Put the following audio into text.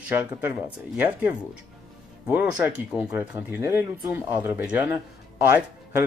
Շատ կտրված է։ Իհարկե ոչ։ Որոշակի կոնկրետ խնդիրներ է լուծում Ադրբեջանը այդ։